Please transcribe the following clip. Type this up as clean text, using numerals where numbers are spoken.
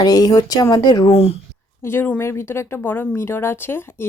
আর এই হচ্ছে আমাদের রুম। এই যে রুমের ভিতরে একটা বড় মিরর আছে।